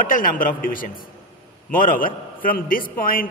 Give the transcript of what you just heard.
Total number of divisions. Moreover, from this point